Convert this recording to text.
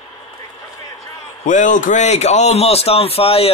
Will Grigg almost on fire.